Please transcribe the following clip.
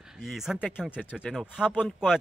이 선택형 제초제는 화본과